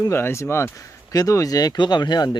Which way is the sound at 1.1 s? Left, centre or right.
Left.